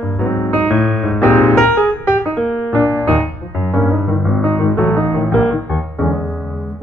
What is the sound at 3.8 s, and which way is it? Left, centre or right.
Music, right.